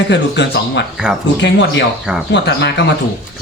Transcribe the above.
ไม่เคยหลุดเกิน2งวด ครับ หลุดแค่งวดเดียว ครับ งวดถัดมาก็มาถูก